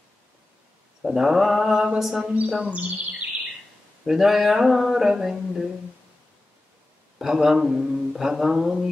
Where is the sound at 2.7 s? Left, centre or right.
Right.